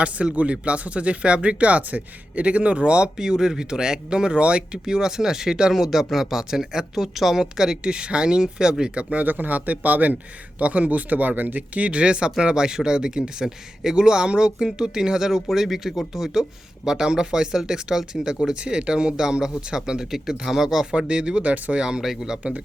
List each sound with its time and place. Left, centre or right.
0.0 s speech: right
3.2 s speech: centre
9.1 s speech: right; by 20.8 s centre
21.1 s speech: right
21.8 s speech: centre